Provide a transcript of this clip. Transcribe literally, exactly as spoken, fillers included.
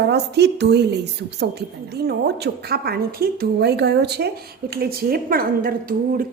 સરસથી ધોઈ લઈશું. સૌથી પહેલાં ફુદીનો ચોખ્ખા પાણીથી ધોવાઈ ગયો છે, એટલે જે પણ અંદર ધૂળ.